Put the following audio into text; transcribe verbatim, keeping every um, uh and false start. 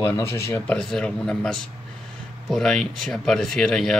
No sé si aparecerá alguna más por ahí. Si apareciera ya.